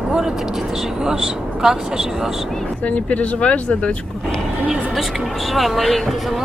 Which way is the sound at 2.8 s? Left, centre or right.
Left.